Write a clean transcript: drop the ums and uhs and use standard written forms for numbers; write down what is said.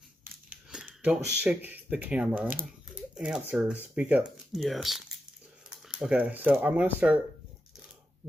Don't shake the camera. Answer. Speak up. Yes. Okay, so I'm going to start.